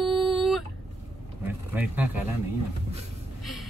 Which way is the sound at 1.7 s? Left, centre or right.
Centre.